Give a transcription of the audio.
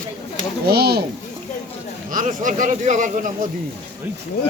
কম আরো সরকারও দিতে পারবে না মোদি।